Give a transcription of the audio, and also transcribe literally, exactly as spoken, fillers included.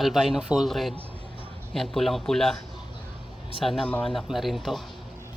Albino full red. Yan, pulang-pula. Sana manganak na rin to.